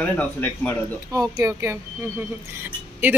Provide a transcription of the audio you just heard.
ನಾವು ಸೆಲೆಕ್ಟ್ ಮಾಡೋದು. Okay okay ಇದು.